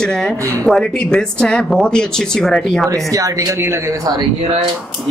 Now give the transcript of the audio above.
रहे हैं, quality best है, बहुत ही अच्छी अच्छी वैरायटी यहाँ पे है। इसके आर्टिकल ये लगे हुए सारे, ये रहा है।